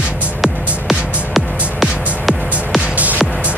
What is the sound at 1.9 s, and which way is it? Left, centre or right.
Music, right.